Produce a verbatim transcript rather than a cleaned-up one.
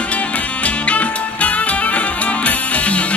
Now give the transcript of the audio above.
(no speech)